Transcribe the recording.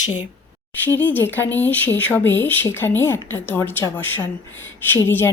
সিঁড়ি যেখানে শেষ হবে সেখানে একটা দরজা বসান। সিঁড়ি যেন।